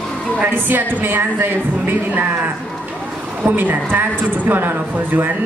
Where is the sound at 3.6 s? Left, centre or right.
Right.